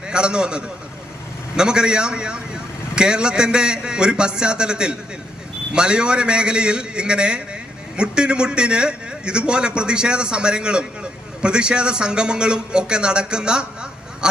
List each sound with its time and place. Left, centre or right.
0.1 s a man's voice: centre